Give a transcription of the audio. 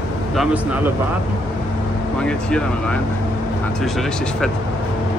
Da müssen alle warten. Man geht hier dann rein. Natürlich richtig fett.